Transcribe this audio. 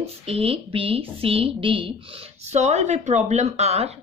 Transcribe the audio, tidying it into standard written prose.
A, B, C, D solve a problem R.